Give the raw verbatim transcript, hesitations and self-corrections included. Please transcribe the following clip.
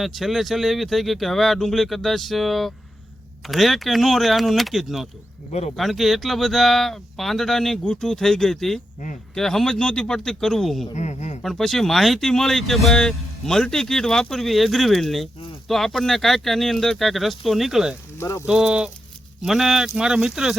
છેલ્લે છેલ્લે એવી થઈ ગઈ કે હવે આ ડુંગળી કદાચ અ, રે કે ન રે આનું નક્કી જ નહોતું. બરોબર. કારણ કે એટલા બધા પાંદડાની ગૂંઠું થઈ ગઈ હતી હમ કે સમજ નહોતી પડતી કરવું હું. હમ હમ પણ પછી માહિતી મળી કે ભાઈ, મલ્ટી કીટ વાપરવી એગ્રીવેલની તો આપણને કાંઈક એની અંદર કાંઈક રસ્તો નીકળે. બરોબર. તો મને એક મારા મિત્ર છે.